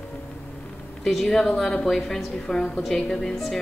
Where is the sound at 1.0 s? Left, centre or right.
Centre.